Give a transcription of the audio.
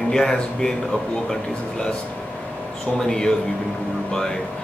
India has been a poor country since last so many years. We've been ruled by